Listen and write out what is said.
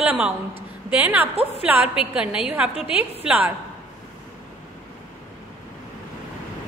Amount. Then आपको flower pick करना है, you have to take flour.